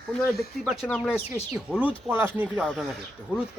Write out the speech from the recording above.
বন্ধুরা দেখতেই পাচ্ছেন আমরা এসেছি হলুদ পলাশ নিয়ে কিছু আলোচনা করতে। হলুদ।